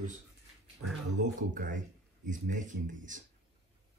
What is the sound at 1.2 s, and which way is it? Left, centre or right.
Speech, right.